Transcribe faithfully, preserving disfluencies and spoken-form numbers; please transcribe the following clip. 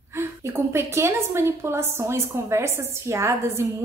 E com pequenas manipulações, conversas fiadas e